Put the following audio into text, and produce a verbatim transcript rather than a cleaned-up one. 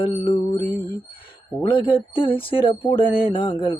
கல்லூரி. உலகத்தில் சிறப்புடனே நாங்கள்.